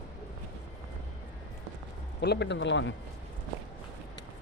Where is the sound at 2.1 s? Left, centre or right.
Left.